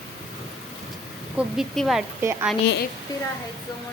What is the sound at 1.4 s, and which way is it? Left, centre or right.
Speech, centre.